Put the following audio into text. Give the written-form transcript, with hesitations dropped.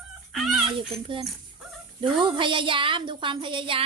น้องนายอยู่เป็นเพื่อน ดูพยายามดูความพยายาม